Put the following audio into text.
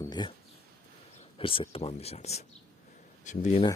Diye hırs ettim anlayacağınız. Şimdi yine.